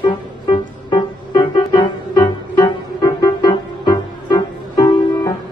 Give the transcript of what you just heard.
(no speech)